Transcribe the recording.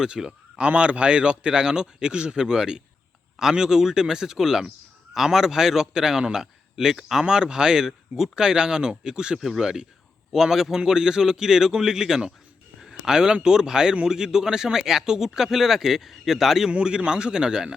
করেছিল আমার ভাইয়ের রক্তে রাঙানো 21শে ফেব্রুয়ারি। আমি ওকে উল্টে মেসেজ করলাম, আমার ভাইয়ের রক্তে রাঙানো না, লেখ আমার ভাইয়ের গুটকায় রাঙানো 21শে ফেব্রুয়ারি। ও আমাকে ফোন করে জিজ্ঞাসা করলো, কী রে এরকম লিখলি কেন? আমি বললাম, তোর ভাইয়ের মুরগির দোকানের সামনে এত গুটকা ফেলে রাখে যে দাঁড়িয়ে মুরগির মাংস কেনা যায় না।